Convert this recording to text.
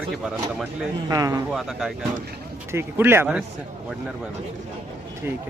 तारखेपर्यंत म्हटले. हां. बघू आता काय काय होतं. ठीक आहे. कुठले आपण? बरेचसे वडनेर बाय. ठीक आहे.